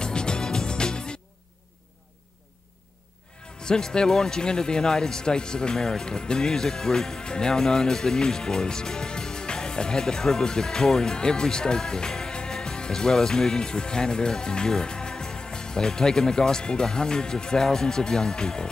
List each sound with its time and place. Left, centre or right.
0.0 s music: left
3.6 s speech: centre